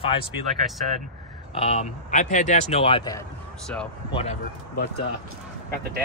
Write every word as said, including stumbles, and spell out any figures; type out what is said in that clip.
Five speed, like I said. Um, iPad dash, no iPad, so whatever. But uh, got the dash.